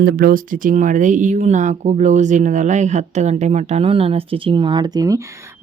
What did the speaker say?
ಒಂದು blouse stitching ಮಾಡಿದೆ. ಇವು ನಾಲ್ಕು ಬ್ಲೌಸ್ ಏನದಲ್ಲ, ಈಗ 10 ಗಂಟೆ ಮಟನೂ ನಾನು ಸ್ಟಿಚಿಂಗ್ ಮಾಡ್ತೀನಿ.